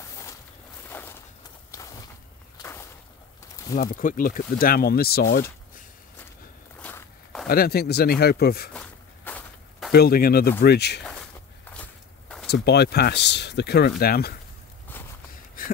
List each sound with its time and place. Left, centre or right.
0.0 s a sound: centre
1.7 s walk: centre
2.6 s a sound: centre
3.7 s speech: left
6.8 s walk: centre
7.4 s speech: left
8.7 s walk: centre
9.9 s speech: left
11.7 s walk: centre
12.4 s speech: left
15.6 s a sound: left